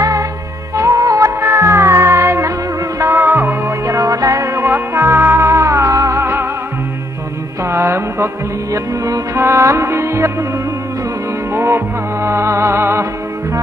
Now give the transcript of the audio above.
ង ពួតហើយមិនដូចរដូវវស្សា សន្សើមក៏ឃ្លាតខានទៀតបូផា។